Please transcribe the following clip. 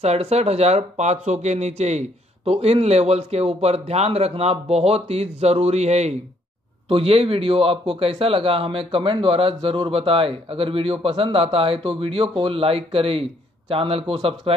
67,500 के नीचे। तो इन लेवल्स के ऊपर ध्यान रखना बहुत ही ज़रूरी है। तो ये वीडियो आपको कैसा लगा हमें कमेंट द्वारा ज़रूर बताएं। अगर वीडियो पसंद आता है तो वीडियो को लाइक करें, चैनल को सब्सक्राइब।